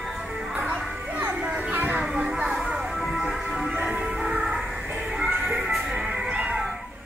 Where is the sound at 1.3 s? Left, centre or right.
Centre.